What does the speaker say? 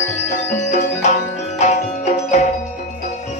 (no speech)